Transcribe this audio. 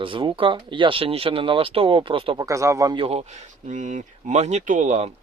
Звука. Я ще нічого не налаштовував, просто показав вам його. Магнітола.